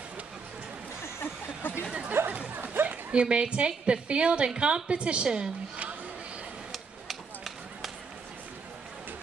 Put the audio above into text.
You may take the field in competition.